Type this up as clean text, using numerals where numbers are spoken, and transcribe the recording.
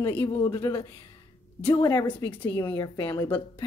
the evil. Da, da, da. Do whatever speaks to you and your family, but